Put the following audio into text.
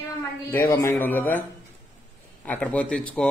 దేవమ్మ అంగడి ఉంది కదా, అక్కడ పోయి తెచ్చుకో.